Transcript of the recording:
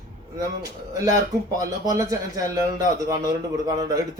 എല്ലാവർക്കും പല പല ചാനലുകളുണ്ട്, അത് കാണുന്നവരുണ്ട്, ഇവിടെ കാണുന്നവരുണ്ട്. എടുത്ത്.